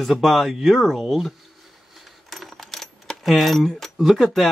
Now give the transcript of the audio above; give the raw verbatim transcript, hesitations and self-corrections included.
Is about a year old, and look at that.